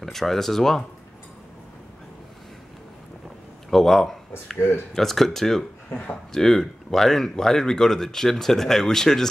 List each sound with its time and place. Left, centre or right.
0.0 s speech: centre
3.7 s speech: centre
4.6 s speech: left
4.9 s speech: centre